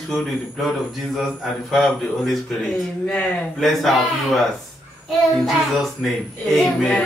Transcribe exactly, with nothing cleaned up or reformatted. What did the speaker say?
Filled with the blood of Jesus and the fire of the Holy Spirit. Amen. Bless our viewers. In Jesus' name. Amen.